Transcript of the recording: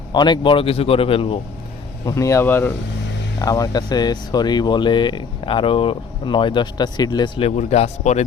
অনেক বড় কিছু করে ফেলবো। উনি আবার আমার কাছে সরি বলে আরও 9-10টা সিডলেস লেবুর গাছ পরে।